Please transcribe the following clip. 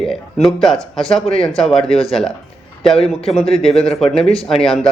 आहे. नुकताच हसापुरे यांचा वाढदिवस झाला. त्यावेळी मुख्यमंत्री देवेंद्र फडणवीस आणि आमदार.